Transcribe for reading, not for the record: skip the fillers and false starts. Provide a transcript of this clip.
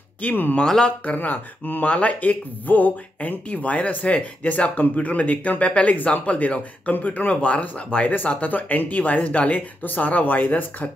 कि माला करना, माला एक वो एंटीवायरस है। जैसे आप कंप्यूटर में देखते हैं, मैं पहले एग्जांपल दे रहा हूँ, कंप्यूटर में वायरस आता तो एंटीवायरस डालें तो सारा वायरस खत्म।